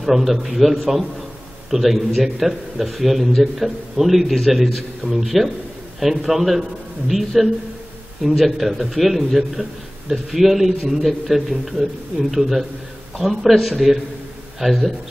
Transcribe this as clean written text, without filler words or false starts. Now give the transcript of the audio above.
From the fuel pump to the injector, the fuel injector, only diesel is coming here, and from the diesel injector, the fuel injector, the fuel is injected into the compressed air as the